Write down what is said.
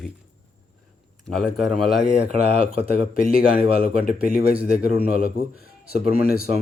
అలంకారం. అలాగే అక్కడ కొత్తగా పెళ్ళి కాని వాళ్ళకు, అంటే పెళ్లి వయసు దగ్గర ఉన్న వాళ్ళకు సుబ్రహ్మణ్య స్వామి.